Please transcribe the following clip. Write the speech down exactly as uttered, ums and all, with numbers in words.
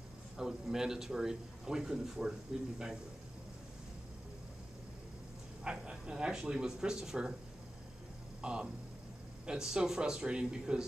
I would be mandatory, and we couldn't afford it. We'd be bankrupt. I, I- and actually with Christopher, um, it's so frustrating because.